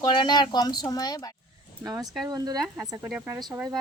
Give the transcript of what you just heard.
করে আর কম সময়ে। নমস্কার বন্ধুরা, আশা করি আপনারা সবাই।